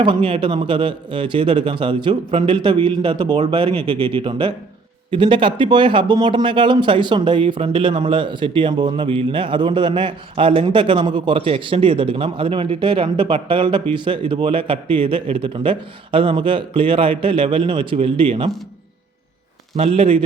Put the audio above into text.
ഭംഗിയായിട്ട് നമുക്കത് ചെയ്തെടുക്കാൻ സാധിച്ചു. ഫ്രണ്ടിലത്തെ വീലിന്റെ അകത്ത് ബോൾ ബെയറിംഗ് ഒക്കെ കയറ്റിയിട്ടുണ്ട്. ഇതിന്റെ കത്തിപ്പോയ ഹബ്ബ് മോട്ടറിനേക്കാളും സൈസുണ്ട് ഈ ഫ്രണ്ടിൽ നമ്മൾ സെറ്റ് ചെയ്യാൻ പോകുന്ന വീലിന്. അതുകൊണ്ട് തന്നെ ആ ലെങ്തൊക്കെ നമുക്ക് കുറച്ച് എക്സ്റ്റെൻഡ് ചെയ്തെടുക്കണം. അതിന് വേണ്ടിയിട്ട് രണ്ട് പട്ടകളുടെ പീസ് ഇതുപോലെ കട്ട് ചെയ്ത് എടുത്തിട്ടുണ്ട്. അത് നമുക്ക് ക്ലിയറായിട്ട് ലെവലിന് വെച്ച് വെൽഡ് ചെയ്യണം. നല്ല രീതിയിൽ.